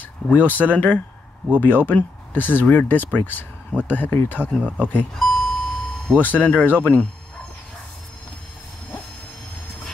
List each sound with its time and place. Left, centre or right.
0.0 s speech: left
4.6 s speech: right
5.1 s a sound: centre
6.1 s speech: left